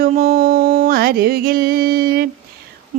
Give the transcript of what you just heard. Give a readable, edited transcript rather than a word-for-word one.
വരുമോ അരുകിൽ?